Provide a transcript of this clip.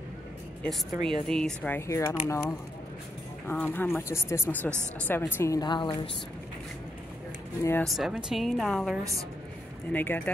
It's three of these right here. I don't know how much is this one. So $17. Yeah, $17. And they got that.